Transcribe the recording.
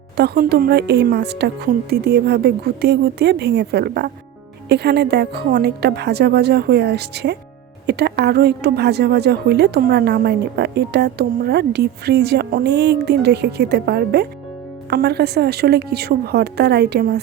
তখন তোমরা এই মাছটা খুন্তি দিয়ে এভাবে গুতিয়ে গুতিয়ে ভেঙে ফেলবা। এখানে দেখো অনেকটা ভাজা ভাজা হয়ে আসছে। এটা আরও একটু ভাজা ভাজা হইলে তোমরা নামাই নেবা। এটা তোমরা ডিপ ফ্রিজে অনেক দিন রেখে খেতে পারবে। আমার কাছে আসলে কিছু ভর্তার আইটেম আছে।